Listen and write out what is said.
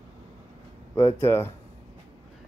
But